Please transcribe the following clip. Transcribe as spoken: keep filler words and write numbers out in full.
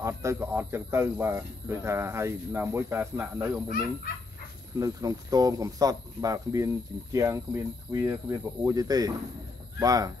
អត់ទៅក៏អត់ចឹងទៅបាទឃើញថាហើយណាមួយការស្នាក់នៅអំពូមីងនៅក្នុងខ្ទមកំសត់បាទគ្មានជញ្ជាំងគ្មានទ្វារគ្មានប្អួយអីទេបាទ។